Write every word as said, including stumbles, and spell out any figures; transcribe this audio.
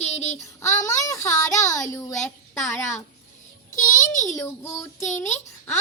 কেড়ে আমার হারালো এক তারা। কে নিল গো টেনে?